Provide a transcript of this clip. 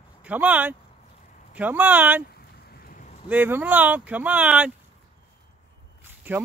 Come on. Come on. Leave him alone. Come on. Come